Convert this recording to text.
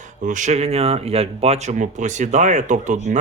Розширення, як бачимо, просідає, тобто.